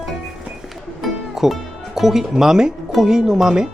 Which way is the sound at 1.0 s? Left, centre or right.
Centre.